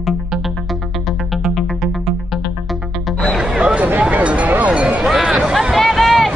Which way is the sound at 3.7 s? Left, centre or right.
Right.